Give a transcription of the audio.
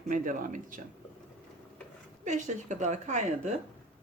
Devam edeceğim. 5 dakika daha kaynadı.